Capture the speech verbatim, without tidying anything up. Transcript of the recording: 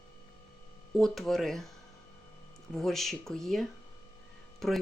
Отвори в горщику є.